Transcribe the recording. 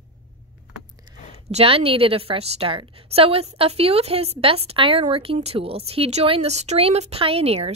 John needed a fresh start, so with a few of his best ironworking tools, he joined the stream of pioneers.